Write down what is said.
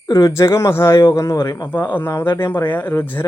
രുചക മഹായോഗം എന്ന് പറയും. അപ്പോൾ ഒന്നാമതായിട്ട് ഞാൻ പറയാം, രുചര